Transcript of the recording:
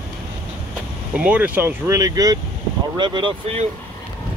The motor sounds really good. I'll rev it up for you.